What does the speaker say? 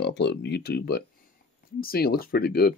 Upload to YouTube, but you can see it looks pretty good.